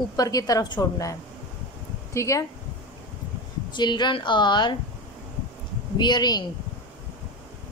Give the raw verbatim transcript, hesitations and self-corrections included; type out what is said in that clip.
ऊपर की तरफ छोड़ना है, ठीक है। Children are wearing.